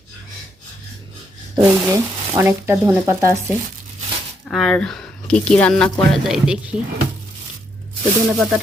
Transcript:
তো এই যে অনেকটা ধনেপাতা আছে, আর কি কি রান্না করা যায় দেখি। তো ধনেপাতাটা।